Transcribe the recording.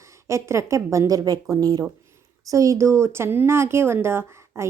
ಎತ್ತರಕ್ಕೆ ಬಂದಿರಬೇಕು ನೀರು. ಸೊ ಇದು ಚೆನ್ನಾಗಿ ಒಂದು.